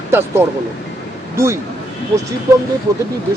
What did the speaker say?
একটা স্তর হলো। দুই, পশ্চিমবঙ্গে প্রতিটি।